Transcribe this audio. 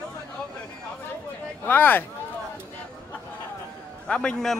Bác ơi. Bác mình.